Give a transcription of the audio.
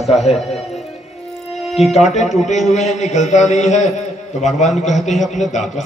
है कि कांटे टूटे हुए हैं, निकलता नहीं है, तो भगवान कहते हैं अपने दांतों।